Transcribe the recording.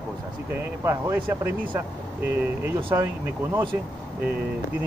Cosas. Así que bajo esa premisa, ellos saben, me conocen, tienen.